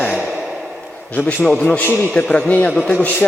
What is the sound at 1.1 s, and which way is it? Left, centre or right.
A man's voice, left.